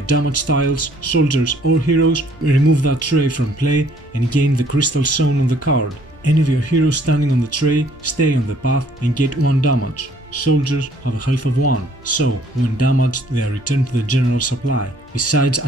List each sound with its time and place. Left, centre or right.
0.0 s speech: left